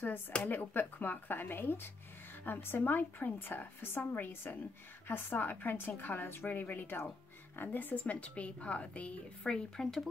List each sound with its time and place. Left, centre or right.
0.5 s a woman's voice: left
9.8 s speech: centre